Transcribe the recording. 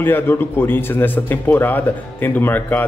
Goleador do Corinthians nessa temporada, tendo marcado